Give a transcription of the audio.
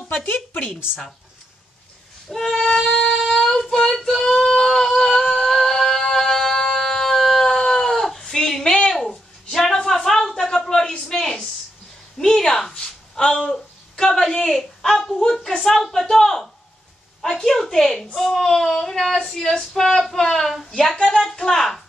Petit príncep. Ah, el petó! Fill meu, ja no fa falta que ploris més. Mira, el cavaller ha pogut caçar el petó. Aquí el tens. Oh, gràcies, papa. Ja ha quedat clar.